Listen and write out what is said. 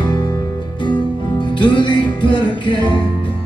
T'ho dic perquè.